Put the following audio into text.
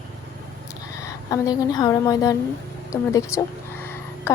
আমাদের এখানে হাওড়া ময়দান তোমরা দেখেছো?